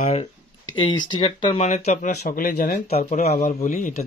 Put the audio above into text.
আর এই স্টিকারটার মানে তো আপনারা সকলেই জানেন, তারপরেও আবার বলি, এটা।